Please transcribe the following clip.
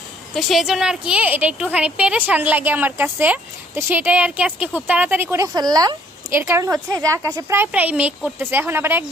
তো সেই জন্য আর কি এটা একটুখানি পেরেশান লাগে আমার কাছে। তো সেটাই আর কি আজকে খুব তাড়াতাড়ি করে ফেললাম। এর কারণ হচ্ছে যে আকাশে প্রায় প্রায় মেঘ করতেছে, এখন আবার।